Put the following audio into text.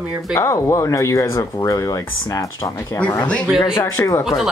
Your big. Oh, whoa, no, you guys look really like snatched on the camera. Wait, really? You guys actually look like